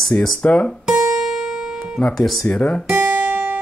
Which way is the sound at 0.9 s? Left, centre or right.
Centre.